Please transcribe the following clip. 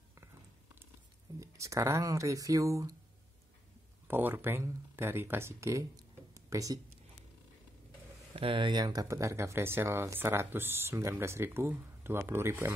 Sekarang review power bank dari Basike Basic yang dapat harga flash sale 119.000, 20.000.